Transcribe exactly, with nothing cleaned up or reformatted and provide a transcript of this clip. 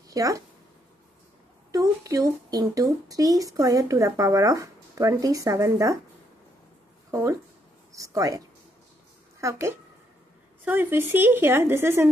Here two cube into three square to the power of twenty-seven the whole square. Okay. So if we see here, this is in